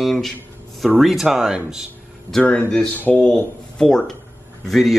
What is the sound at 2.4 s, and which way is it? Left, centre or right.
Speech, centre.